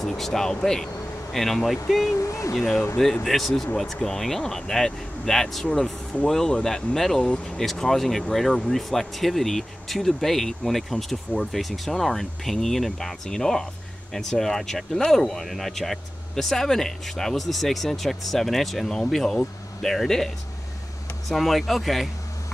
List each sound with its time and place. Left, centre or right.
0.0 s speech: centre
2.1 s speech: left
2.5 s speech: centre
7.2 s speech: centre
7.5 s speech: centre
21.3 s speech: centre